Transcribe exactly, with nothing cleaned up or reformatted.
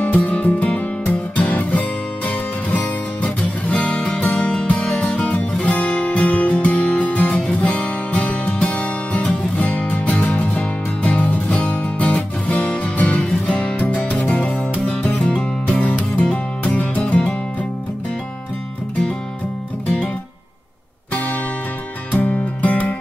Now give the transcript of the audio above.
(no speech)